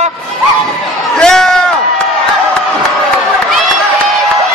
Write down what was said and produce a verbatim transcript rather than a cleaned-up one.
Yeah!